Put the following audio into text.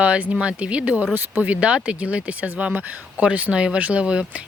знімати відео, розповідати, ділитися з вами корисною і важливою.